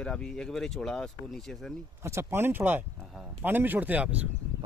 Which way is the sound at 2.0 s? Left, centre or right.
Right.